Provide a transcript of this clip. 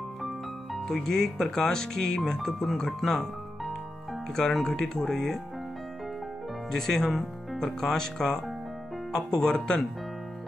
तो ये एक प्रकाश की महत्वपूर्ण घटना के कारण घटित हो रही है, जिसे हम प्रकाश का अपवर्तन।